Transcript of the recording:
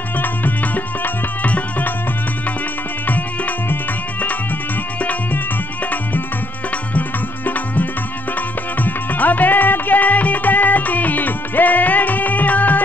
अबे केड़ी देती।